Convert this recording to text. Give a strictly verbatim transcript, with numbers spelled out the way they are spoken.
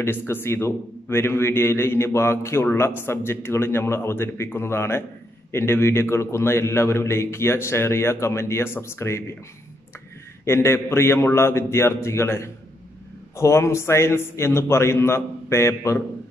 Discuss ചെയ്തു. വരും വീഡിയോയിൽ ഇനി ബാക്കിയുള്ള സബ്ജക്റ്റുകൾ നമ്മൾ അവതരിപ്പിക്കുന്നതാണ്. എന്റെ വീഡിയോ കേൾക്കുന്ന എല്ലാവരും ലൈക്ക് ചെയ്യുക, ഷെയർ ചെയ്യുക, കമൻറ്റ് ചെയ്യുക, സബ്സ്ക്രൈബ് ചെയ്യുക. എന്റെ പ്രിയമുള്ള വിദ്യാർത്ഥികളെ, ഹോം സയൻസ് എന്ന് പറയുന്ന പേപ്പർ.